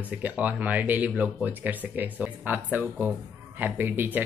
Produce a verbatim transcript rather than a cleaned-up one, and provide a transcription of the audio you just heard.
सके और हमारे daily vlog watch कर सके। सो आप सबको हैप्पी टीचर।